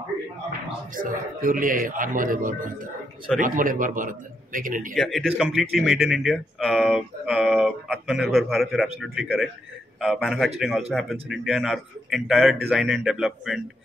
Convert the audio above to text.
It's purely Atmanirbhar Bharat. Sorry? Atmanirbhar Bharat, make in India. Yeah, it is completely made in India. Atmanirbhar Bharat, you're absolutely correct. Manufacturing also happens in India, and our entire design and development.